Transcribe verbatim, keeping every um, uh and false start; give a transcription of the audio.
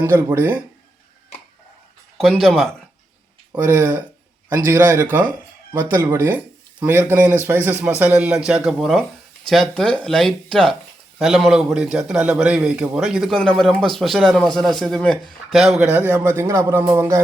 மஞ்சள் பொடி கொஞ்சமாக ஒரு அஞ்சு கிராம் இருக்கும். வத்தல் பொடி நம்ம ஏற்கனவே ஸ்பைசஸ் மசாலா எல்லாம் சேர்க்க போகிறோம். சேர்த்து லைட்டாக நல்ல மிளகு பொடியை சேர்த்து நல்லா விரவி வைக்க போகிறோம். இதுக்கு வந்து நம்ம ரொம்ப ஸ்பெஷலான மசாலாஸ் எதுவுமே தேவை கிடையாது. ஏன் பார்த்தீங்கன்னா அப்புறம் நம்ம வெங்காயம்.